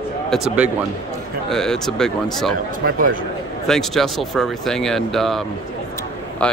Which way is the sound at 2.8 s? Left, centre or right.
Right.